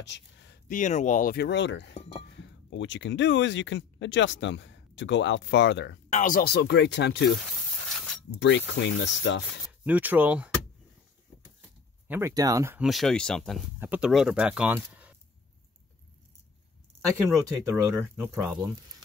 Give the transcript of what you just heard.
The inner wall of your rotor. Well, what you can do is you can adjust them to go out farther. Now is also a great time to brake clean this stuff. Neutral. Handbrake down. I'm gonna show you something. I put the rotor back on. I can rotate the rotor, no problem.